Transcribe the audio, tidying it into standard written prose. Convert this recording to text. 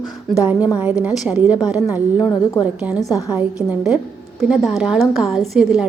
ധാന്യമായതിനാൽ ശരീരഭാരം നല്ലോണം ഇത് കുറയ്ക്കാനും സഹായിക്കുന്നുണ്ട്. പിന്നെ ധാരാളം കാൽസ്യം ഇതിൽ.